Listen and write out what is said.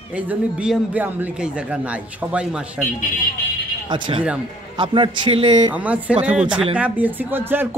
এই জন্য বিএমপি আমলিক এই জায়গা নাই, সবাই মাশরাফি। আচ্ছা, আপনার ছেলে আমার ছেলে কথা বলছিলেন। ঢাকা বিএসসি করছে আর।